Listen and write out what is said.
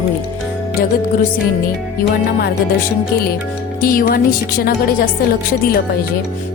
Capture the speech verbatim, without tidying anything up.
होईल. जगद्गुरुश्रींनी युवांना मार्गदर्शन केले की युवांनी शिक्षणाकडे जास्त लक्ष दिलं पाहिजे.